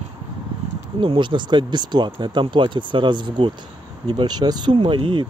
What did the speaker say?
Ну, можно сказать, бесплатная. Там платится раз в год небольшая сумма, и